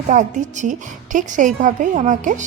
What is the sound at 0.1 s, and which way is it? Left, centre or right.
A woman's voice, right.